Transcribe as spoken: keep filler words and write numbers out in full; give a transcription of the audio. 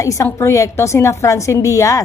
Isang proyekto sina Francine Diaz.